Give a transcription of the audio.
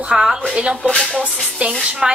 Ralo, ele é um pouco consistente, mas